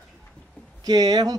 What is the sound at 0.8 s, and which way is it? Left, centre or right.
Speech, right.